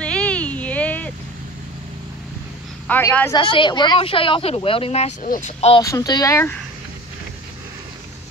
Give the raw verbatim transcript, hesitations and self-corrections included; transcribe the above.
See it. All right, guys, that's it. We're gonna show y'all through the welding mask. It looks awesome through there.